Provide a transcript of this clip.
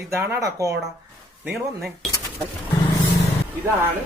ഇതാണാടാ കോട. നിങ്ങൾ വന്നേ. ഇതാണ്.